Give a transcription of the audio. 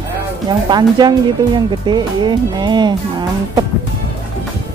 Yang panjang gitu, yang gede ya. Nih, mantep.